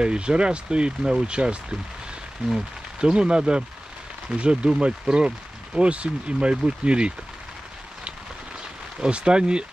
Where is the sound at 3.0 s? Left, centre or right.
Right.